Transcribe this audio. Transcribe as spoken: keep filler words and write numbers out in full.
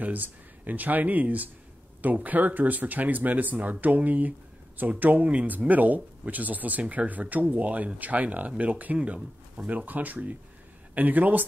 Because in Chinese, the characters for Chinese medicine are 中医. So 中 means middle, which is also the same character for 中国 in China, middle kingdom or middle country. And you can almost